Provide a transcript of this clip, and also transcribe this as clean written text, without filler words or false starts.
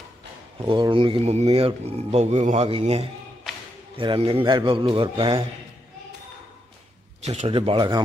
और उनकी मम्मी और बहू भी वहाँ गई हैं। तेरा मेरे बबलू घर पे हैं, छोटे छोटे बालक हैं।